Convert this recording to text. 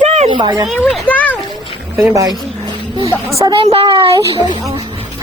Saan yung bahay niya? Iwi lang. Saan yung bahay? Saan na yung bahay?